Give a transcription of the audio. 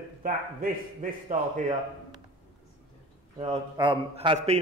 That this style here has been